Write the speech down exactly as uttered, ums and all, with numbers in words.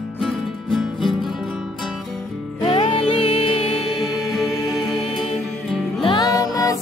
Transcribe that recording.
אלי, למה